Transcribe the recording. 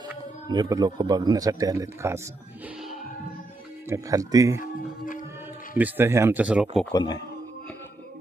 हे पण लोक बघण्यासाठी आलेत खास. हे खालती दिसतं हे आमचं सर्व कोकण आहे.